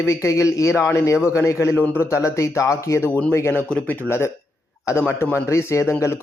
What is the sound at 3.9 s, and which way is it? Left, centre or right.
Speech, left.